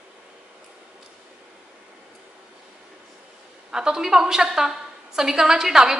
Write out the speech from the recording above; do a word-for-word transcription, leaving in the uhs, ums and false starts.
आता तुम्ही पाहू शकता समीकरणाची डावी.